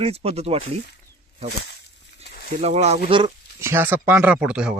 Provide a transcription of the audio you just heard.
वेगळीच पद्धत वाटली. हो का, हे लवळा अगोदर हे असा पांढरा पडतो. हो.